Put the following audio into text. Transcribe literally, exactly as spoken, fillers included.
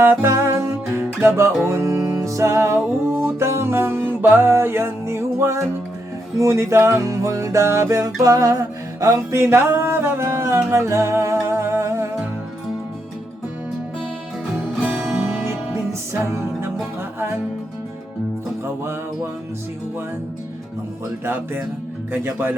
Nabaon sa utang ang bayan ni Juan, ngunit ang holdaper pa ang pinararangalan. Ngunit minsa'y namukhaan itong kawawang si Juan, ang holdaper kanya pala.